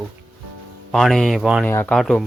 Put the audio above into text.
પાણી પાણી આ કાંટો.